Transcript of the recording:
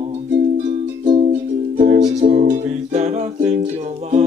There's this movie that I think you'll like.